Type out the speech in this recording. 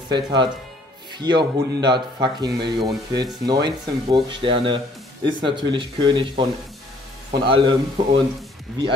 Set hat 400 fucking Millionen Kills, 19 Burgsterne, ist natürlich König von allem und